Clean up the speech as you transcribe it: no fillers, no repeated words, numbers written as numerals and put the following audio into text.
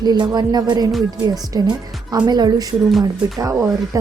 ಇಲ್ಲ, 1 ಅವರ್ ಏನೋ ಇದ್ವಿ ಅಷ್ಟೇ. ಆಮೇಲೆ ಅಳು ಶುರು ಮಾಡಿಬಿಟ್ಟ. ರಿಟರ್ನ್.